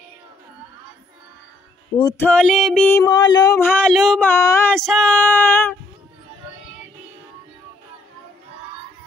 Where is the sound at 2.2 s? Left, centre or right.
Centre.